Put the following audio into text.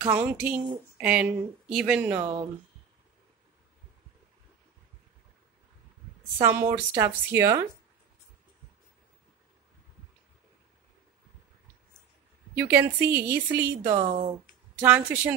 counting and even some more stuffs here. You can see easily the transition.